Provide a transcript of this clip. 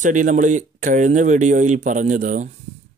Study നമ്മൾ കഴിഞ്ഞ വീഡിയോയിൽ പറഞ്ഞത്.